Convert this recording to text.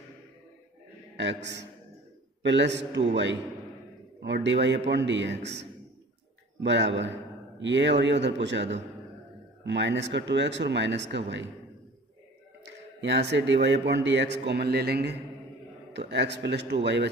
X plus 2y और dy upon d x बराबर ये और ये उधर पहुँचा दो, माइनस का 2x और माइनस का y। यहाँ से dy upon d x common ले लेंगे तो x plus 2y।